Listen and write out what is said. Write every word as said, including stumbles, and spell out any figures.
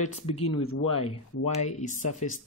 Let's begin with why. Why is surface